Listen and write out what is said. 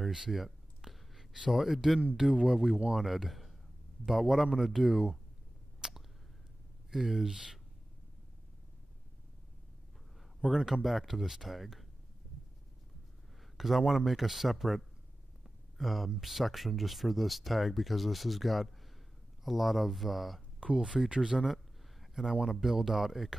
There you see it. So it didn't do what we wanted, but what I'm going to do is we're going to come back to this tag because I want to make a separate section just for this tag, because this has got a lot of cool features in it, and I want to build out a